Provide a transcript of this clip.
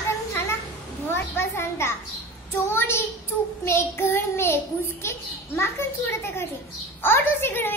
खाना बहुत पसंद था। चोरी चुप में घर में घुस के माखन चुराते खाते और दूसरे घर में।